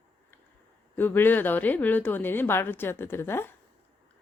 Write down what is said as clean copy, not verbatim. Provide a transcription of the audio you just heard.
ಇವು ಬಿಳಿ ಅದಾವೆ ರೀ, ಬಿಳಿ ತೊಗೊಂಡೀನಿ, ಭಾಳ ರುಚಿ ಆಗ್ತೈತೆ ರೀ ಇದು.